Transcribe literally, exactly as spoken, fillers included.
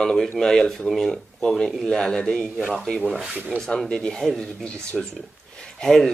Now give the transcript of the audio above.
Buyurur ki, "Mə yəlfizu min qavlin illə lədeyhi raqibun atid." İnsanın dediyi hər bir sözü, hər